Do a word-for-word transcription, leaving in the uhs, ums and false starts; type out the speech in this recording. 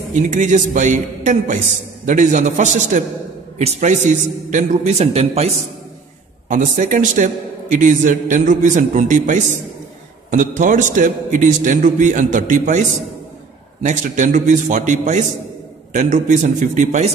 Increases by ten paise. That is, on the first step its price is ten rupees and ten paise. On the second step it is ten rupees and twenty paise. On the third step it is ten rupee and thirty paise. Next ten rupees forty paise, ten rupees and fifty paise.